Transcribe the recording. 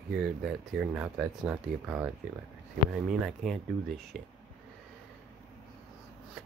Here, that's here, now that's not the apology letter. See what I mean? I can't do this shit.